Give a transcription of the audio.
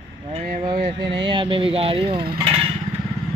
मैं वो ऐसे नहीं यार, मैं भिखारी हूँ।